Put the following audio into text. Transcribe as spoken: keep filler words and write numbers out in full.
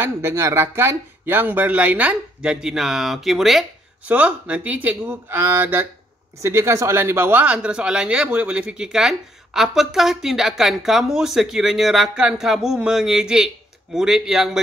Dengan rakan yang berlainan jantina. Okey murid. So, nanti cikgu uh, sediakan soalan di bawah. Antara soalannya murid boleh fikirkan, apakah tindakan kamu sekiranya rakan kamu mengejek murid yang